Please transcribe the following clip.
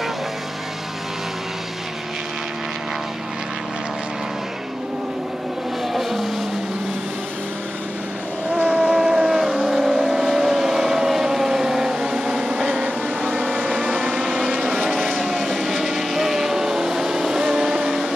(no speech)